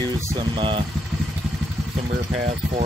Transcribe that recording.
Use some rear pads for.